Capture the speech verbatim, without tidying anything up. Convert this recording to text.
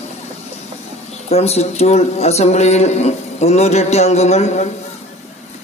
Constituent അസംബ്ലിയിൽ മുന്നൂറ്റെട്ട് അംഗങ്ങൾ.